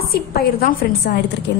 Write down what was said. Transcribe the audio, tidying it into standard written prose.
பாசிப்பயிர் தான் ஃப்ரெண்ட்ஸ் நான் எடுத்திருக்கேன்.